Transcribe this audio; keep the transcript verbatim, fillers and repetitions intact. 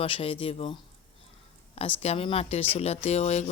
বসাই দিব। আজকে আমি মাটির চুলাতেও।